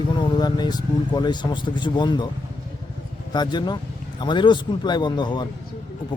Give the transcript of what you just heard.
কোনো অনুদান নেই, স্কুল কলেজ সমস্ত কিছু বন্ধ, তার জন্য আমাদেরও স্কুল প্রায় বন্ধ হওয়ার।